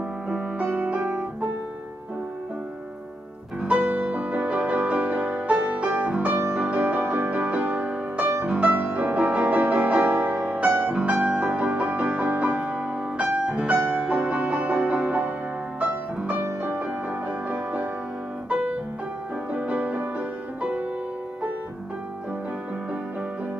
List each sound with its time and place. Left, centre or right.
0.7 s music: right
3.6 s music: right
13.4 s music: centre
13.7 s music: right
18.5 s piano: right
19.5 s music: right